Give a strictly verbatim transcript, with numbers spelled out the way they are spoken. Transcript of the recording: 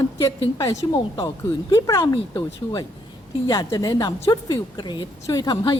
เจ็ดถึงแปด ชั่วโมงต่อคืน พี่ปรามีตัวช่วย ที่อยากจะแนะนำชุดฟิลเกรดช่วยทำให้